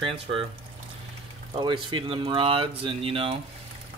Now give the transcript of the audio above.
Transfer. Always feeding them rods and, you know.